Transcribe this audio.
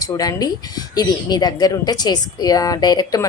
చూడండి. ఇది మీ దగ్గర ఉంటే డైరెక్ట్.